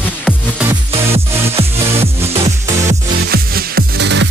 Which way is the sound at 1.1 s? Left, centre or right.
Centre.